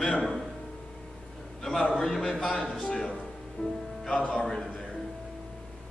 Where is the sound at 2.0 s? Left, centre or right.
Centre.